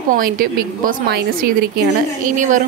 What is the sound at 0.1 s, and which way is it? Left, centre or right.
A woman's voice, right.